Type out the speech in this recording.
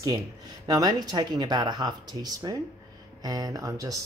Skin. Now I'm only taking about a half a teaspoon and I'm just